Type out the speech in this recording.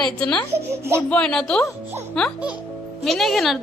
करायचं ना? Good boy ना तू? हा, मी नाही घेणार.